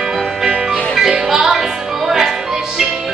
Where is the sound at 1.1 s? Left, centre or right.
Centre.